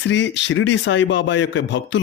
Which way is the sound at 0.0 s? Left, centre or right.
Left.